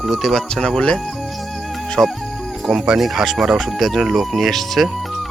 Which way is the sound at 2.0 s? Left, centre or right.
Right.